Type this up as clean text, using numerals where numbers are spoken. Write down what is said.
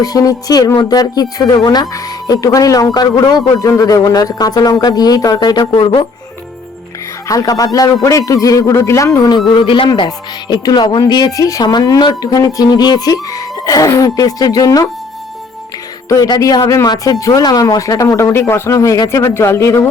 কষিয়ে নিচ্ছি, এর মধ্যে আর কিচ্ছু দেবো না, একটুখানি লঙ্কার গুঁড়োও পর্যন্ত দেবো না, কাঁচা লঙ্কা দিয়েই তরকারিটা করব। হালকা পাতলার উপরে একটু জিরে গুঁড়ো দিলাম, ধনে গুঁড়ো দিলাম, ব্যাস। একটু লবণ দিয়েছি, সামান্য একটুখানি চিনি দিয়েছি টেস্টের জন্য। তো এটা দিয়ে হবে মাছের ঝোল। আমার মশলাটা মোটামুটি কষানো হয়ে গেছে, এবার জল দিয়ে দেবো।